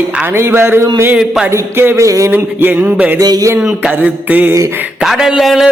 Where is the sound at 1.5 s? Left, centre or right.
Right.